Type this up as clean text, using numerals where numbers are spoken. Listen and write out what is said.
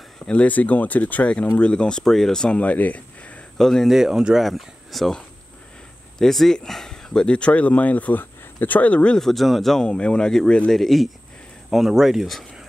Unless it going to the track and I'm really gonna spray it or something like that. Other than that, I'm driving it. So that's it. But the trailer mainly for the trailer really for John Jones, man, when I get ready to let it eat on the radials.